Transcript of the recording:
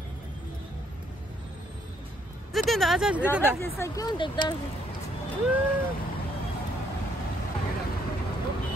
ཙི་ཏན་ད་ཨ་ཅག་ཅི་ཏན་ད།